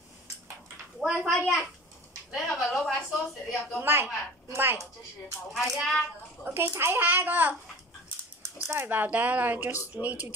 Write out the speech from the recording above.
喂，快啲啊！你係咪攞把鎖匙？你入咗唔係房啊？唔係。係啊。 OK，睇下個。Sorry about that. I just need to.